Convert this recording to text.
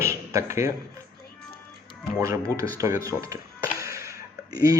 Таке може бути 100%. І